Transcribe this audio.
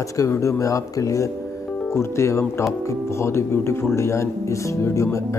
आज के वीडियो में आपके लिए कुर्ती एवं टॉप की बहुत ही ब्यूटीफुल डिजाइन इस वीडियो में।